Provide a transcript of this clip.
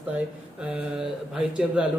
Tai Bhai Chandra.